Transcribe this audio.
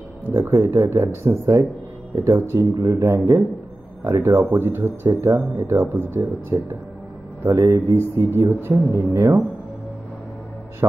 দেখো, এটা adjacent side, এটা হচ্ছে ইনক্লুডেড অ্যাঙ্গেল, আর এটার অপোজিট হচ্ছে এটা, এটার অপোজিট হচ্ছে এটা। তাহলে ABCD হচ্ছে নির্ণেয়।